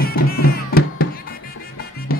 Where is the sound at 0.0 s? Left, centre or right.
Left.